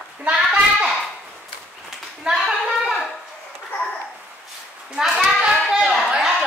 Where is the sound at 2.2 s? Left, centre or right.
Centre.